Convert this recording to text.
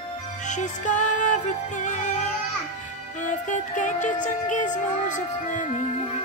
She's got everything. I've got gadgets and gizmos aplenty.